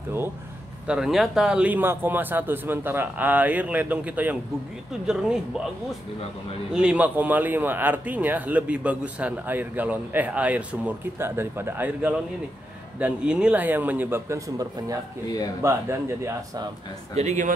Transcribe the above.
Itu ternyata 5,1, sementara air ledong kita yang begitu jernih bagus 5,5. 5,5. Artinya lebih bagusan air galon, air sumur kita daripada air galon ini. Dan inilah yang menyebabkan sumber penyakit. Iya. Badan jadi asam. Jadi gimana?